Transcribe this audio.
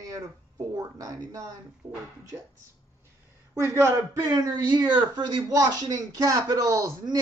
Out of 499 for the Jets. We've got a banner year for the Washington Capitals,